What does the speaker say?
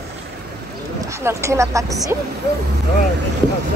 إحنا لقينا طاكسي.